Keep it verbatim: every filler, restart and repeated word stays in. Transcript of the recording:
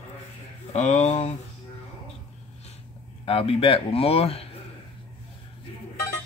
Um, I'll be back with more.